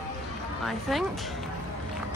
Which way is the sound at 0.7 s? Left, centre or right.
Centre.